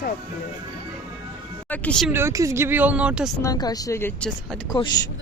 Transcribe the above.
Bak şimdi öküz gibi yolun ortasından karşıya geçeceğiz. Hadi koş.